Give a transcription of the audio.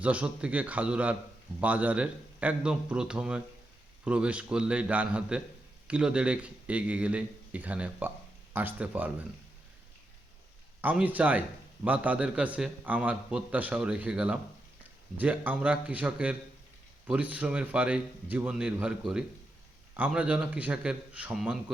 যশোর থেকে খাজুরার বাজারের একদম প্রথমে প্রবেশ করলেই ডান হাতে কিলো দেড়েক এগিয়ে গেলে এখানে আসতে পারবেন। আমি চাই বা তাদের কাছে আমার প্রত্যাশাও রেখে গেলাম যে আমরা কৃষকের পরিশ্রমের পারেই জীবন নির্ভর করি, আমরা যেন কৃষকের সম্মান করি।